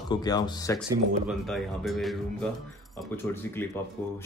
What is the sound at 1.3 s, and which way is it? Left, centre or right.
Speech, centre.